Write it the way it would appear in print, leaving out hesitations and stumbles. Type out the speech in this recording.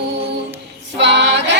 ಸ್ವಾಗತ.